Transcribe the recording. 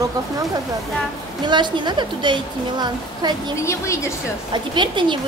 Уроков много задано? Да. Милаш, не надо туда идти, Милан. Ходи. Ты не выйдешь сейчас. А теперь ты не